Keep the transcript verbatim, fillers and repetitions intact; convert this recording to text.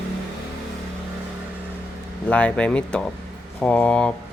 ไลน์ไปไม่ตอบ พอ